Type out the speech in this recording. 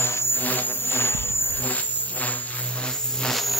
(no speech)